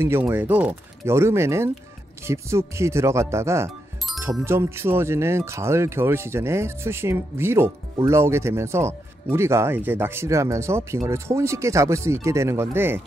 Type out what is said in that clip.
경우에도 여름에는 깊숙이 들어갔다가 점점 추워지는 가을 겨울 시즌에 수심 위로 올라오게 되면서 우리가 이제 낚시를 하면서 빙어를 손쉽게 잡을 수 있게 되는 건데,